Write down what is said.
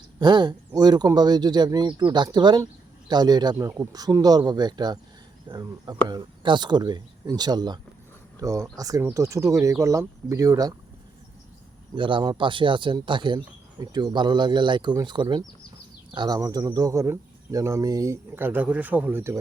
হ্যাঁ, ওই রকমভাবে যদি আপনি একটু ডাকতে পারেন তাহলে এটা আপনার খুব সুন্দরভাবে একটা আপনার কাজ করবে ইনশাল্লাহ। তো আজকের মতো ছোটো করে করলাম ভিডিওটা। যারা আমার পাশে আছেন থাকেন, একটু ভালো লাগলে লাইক কমেন্টস করবেন আর আমার জন্য দোয়া করবেন যেন আমি এই কাজটা করে সফল হইতে পারি।